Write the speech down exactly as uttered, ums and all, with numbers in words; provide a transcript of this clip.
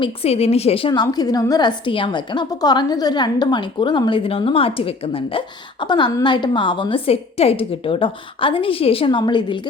Mix ചെയ്തതിന് ശേഷം നമുക്കിതിനൊന്ന് rest ചെയ്യാൻ വെക്കണം. അപ്പോൾ കുറഞ്ഞത് ഒരു രണ്ട് മണിക്കൂർ നമ്മൾ ഇതിനൊന്ന് മാറ്റി വെക്കുന്നുണ്ട്. അപ്പോൾ നന്നായിട്ട് മാവൊന്ന് സെറ്റായിട്ട് കിട്ടും കേട്ടോ. അതിന് ശേഷം നമ്മൾ ഇതിലേക്ക്